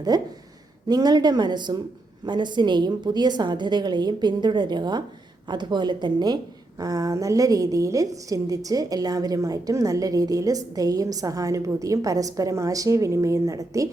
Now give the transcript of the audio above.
നിങ്ങളുടെ മനസ്സിനെയും പുതിയ സാധ്യതകളെയും പിന്തുടരുക. അതുപോലെ തന്നെ നല്ല രീതിയിൽ ചിന്തിച്ച് എല്ലാവരുമായിട്ടും നല്ല രീതിയിൽ ദയയും സഹാനുഭൂതിയും പരസ്പരം ആശയവിനിമയം നടത്തി.